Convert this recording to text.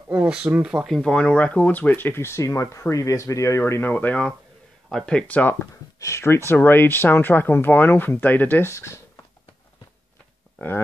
Awesome fucking vinyl records, which if you've seen my previous video, you already know what they are. I picked up Streets of Rage soundtrack on vinyl from Data Discs.